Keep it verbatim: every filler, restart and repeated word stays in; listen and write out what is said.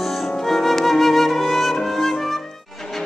(no speech)